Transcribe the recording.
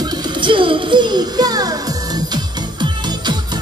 Two, three, go。